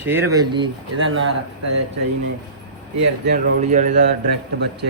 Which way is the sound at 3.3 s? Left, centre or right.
Right.